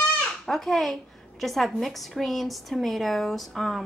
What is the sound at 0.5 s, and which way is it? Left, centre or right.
A woman's voice, centre.